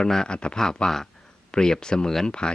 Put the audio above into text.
ณาอัตภาพว่าเปรียบเสมือนภา